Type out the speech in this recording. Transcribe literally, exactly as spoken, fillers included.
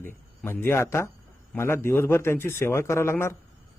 म्हणजे आता मला दिवसभर त्यांची सेवा करावी लागणार.